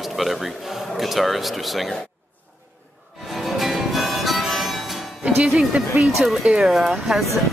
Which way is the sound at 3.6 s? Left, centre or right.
Centre.